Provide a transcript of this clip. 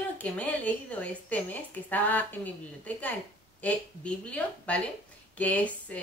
Que me he leído este mes, que estaba en mi biblioteca, en eBiblio, ¿vale? Que es